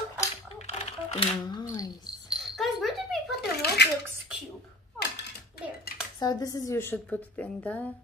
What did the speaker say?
Nice. Guys, where did we put the Rubik's Cube? Oh, there. So this is, you should put it in the.